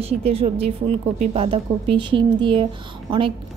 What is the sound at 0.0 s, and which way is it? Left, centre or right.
A woman's voice, right.